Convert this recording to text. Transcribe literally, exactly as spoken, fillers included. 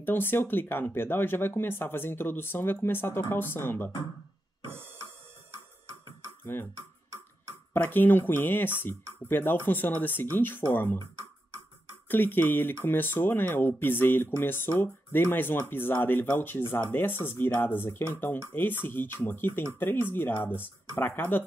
Então, se eu clicar no pedal, ele já vai começar a fazer a introdução, vai começar a tocar o samba. Né? Para quem não conhece, o pedal funciona da seguinte forma. Cliquei, ele começou, né? Ou pisei, ele começou. Dei mais uma pisada, ele vai utilizar dessas viradas aqui. Ó. Então, esse ritmo aqui tem três viradas para cada